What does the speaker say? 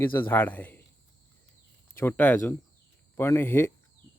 झाड आहे, छोटं आहे अजून, पण हे.